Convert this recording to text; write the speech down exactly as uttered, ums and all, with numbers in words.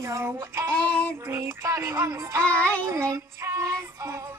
Everybody on this island has a